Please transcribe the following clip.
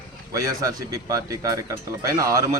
YSRCP party కార్యకర్తల పైన 6 మంది.